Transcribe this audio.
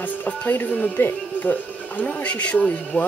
I've played with him a bit, but I'm not actually sure he's worth.